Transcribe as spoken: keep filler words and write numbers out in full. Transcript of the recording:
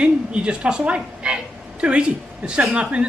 In, you just toss away. Too easy. It's seven and a half minutes.